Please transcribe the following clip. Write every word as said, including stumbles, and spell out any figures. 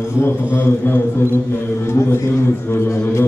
רוח הבא רוצה להודות לאיגוד הטניס ולאריאל.